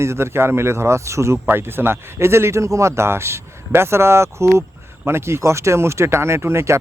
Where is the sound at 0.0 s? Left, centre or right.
Right.